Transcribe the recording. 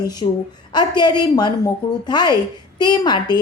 કરીશું. અત્યારે મન મોકળું થાય તે માટે.